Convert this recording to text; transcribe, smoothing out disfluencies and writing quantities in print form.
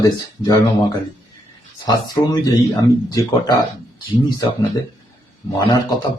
জয় মা মা কালী। শাস্ত্র অনুযায়ী আমি যে কটা জিনিস আপনাদের মানার কথা।